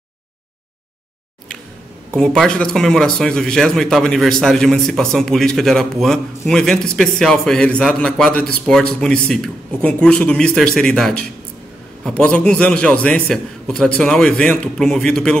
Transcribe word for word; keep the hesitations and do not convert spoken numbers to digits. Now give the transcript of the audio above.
Como parte das comemorações do vigésimo oitavo aniversário de emancipação política de Arapuã, um evento especial foi realizado na quadra de esportes do município, o concurso do Miss Terceira Idade. Após alguns anos de ausência, o tradicional evento, promovido pelo